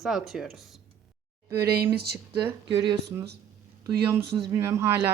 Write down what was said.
Atıyoruz. Böreğimiz çıktı. Görüyorsunuz. Duyuyor musunuz bilmiyorum, hala.